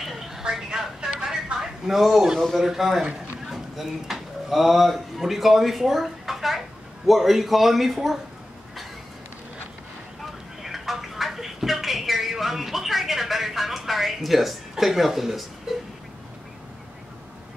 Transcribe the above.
Breaking up. Is there a better time? No, no better time. Then, what are you calling me for? I'm sorry? What are you calling me for? Okay, I just still can't hear you. We'll try again a better time. I'm sorry. Yes, take me off the list.